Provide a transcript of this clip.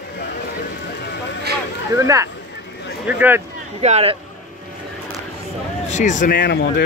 To the net. You're good. You got it. She's an animal, dude.